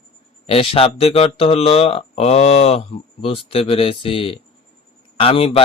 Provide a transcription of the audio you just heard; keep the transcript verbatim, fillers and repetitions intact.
এর শাব্দিক অর্থ হলো, ও, বুঝতে পেরেছি। আমি।